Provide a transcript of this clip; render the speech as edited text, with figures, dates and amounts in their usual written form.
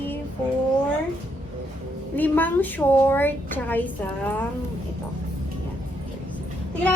4, limang short, tsaka isang ito. Ayan. Tingnan.